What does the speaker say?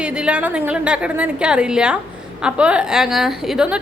രീതിയിലാണോ നിങ്ങൾ ഉണ്ടാക്കണമെന്ന് എനിക്കറിയില്ല. അപ്പോൾ ഇതൊന്ന്.